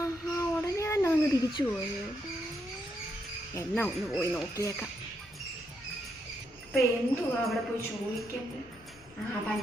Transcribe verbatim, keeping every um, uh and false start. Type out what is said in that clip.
ആഹാ, ഉടനെ തന്നെ അങ്ങ് തിരിച്ചു പോയോ? എന്നാ ഒന്ന് പോയി നോക്കിയേക്കാം. ഇപ്പൊ എന്തുവാ അവിടെ പോയി ചോദിക്കണ്ടേ? ആ.